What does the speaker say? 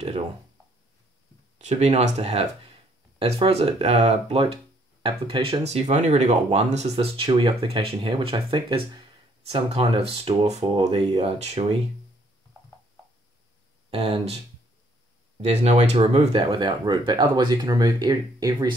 Diddle. Should be nice to have. As far as bloat applications, you've only really got one. This is this Chuwi application here, which I think is some kind of store for the Chuwi. And there's no way to remove that without root, but otherwise you can remove every